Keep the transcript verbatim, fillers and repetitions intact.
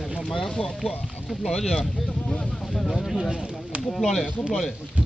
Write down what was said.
มาก็ก็ก็ปล่อยเลย ก็ปล่อยเลยก็ปล่อยเลย。